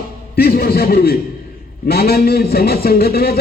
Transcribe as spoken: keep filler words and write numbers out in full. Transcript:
तीस वर्षापूर्वी नानांनी समाज संघटनेचा.